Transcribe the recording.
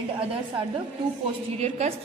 And others are the two posterior cusps.